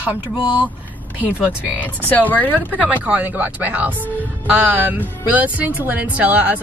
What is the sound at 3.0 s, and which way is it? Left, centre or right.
Speech, centre.